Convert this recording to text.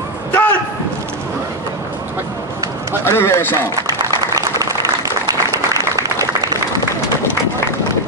はい、ありがとうございました。